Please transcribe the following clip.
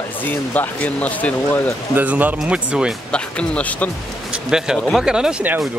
زين ضاحكين ناشطين هو هذا. داز نهار موت زوين. ضحك نشطن. بخير وما كرهناش نعاودو.